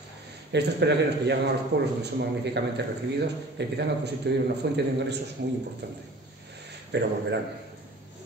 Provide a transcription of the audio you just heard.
Estos peregrinos que llegan a los pueblos donde son magníficamente recibidos empiezan a constituir una fuente de ingresos muy importante. Pero volverán.